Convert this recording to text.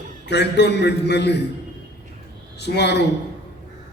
ಕ್ಯಾಂಟೋನ್ಮೆಂಟ್ನಲ್ಲಿ ಸುಮಾರು.